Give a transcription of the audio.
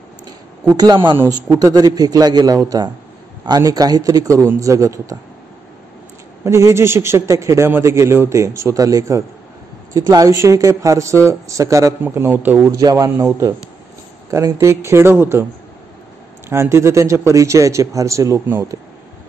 कुठला माणूस कुठंतरी फेकला गेला होता आणि काहीतरी करून जगत होता. म्हणजे हे जे शिक्षक त्या खेड्यामध्ये गेले होते, स्वतः लेखक, तिथलं आयुष्य हे काही फारसं सकारात्मक नव्हतं, ऊर्जावान नव्हतं, कारण ते एक खेडं होतं आणि तिथं त्यांच्या परिचयाचे फारसे लोक नव्हते.